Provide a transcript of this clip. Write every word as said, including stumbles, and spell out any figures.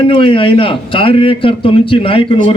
అయిన కార్యకర్త నుంచి నాయకుని వరకు.